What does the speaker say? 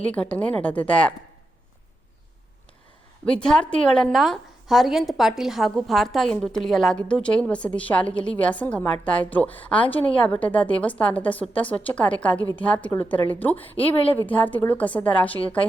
ಘಟನೆ ನಡೆದಿದೆ. ವಿದ್ಯಾರ್ಥಿಗಳನ್ನ ಹರಿಯಂತ್ ಪಾಟೀಲ್ ಹಾಗೂ ಭಾರತ ಎಂದು ತಿಳಿಯಲಾಗಿದ್ದು, ಜೈನ್ ವಸತಿ ಶಾಲೆಯಲ್ಲಿ ವ್ಯಾಸಂಗ ಮಾಡ್ತಾ ಇದ್ರು. ಆಂಜನೇಯ ಬೆಟ್ಟದ ದೇವಸ್ಥಾನದ ಸುತ್ತ ಸ್ವಚ್ಛ ಕಾರ್ಯಕ್ಕಾಗಿ ವಿದ್ಯಾರ್ಥಿಗಳು ತೆರಳಿದ್ರು. ಈ ವೇಳೆ ವಿದ್ಯಾರ್ಥಿಗಳು ಕಸದ ರಾಶಿಗೆ ಕೈ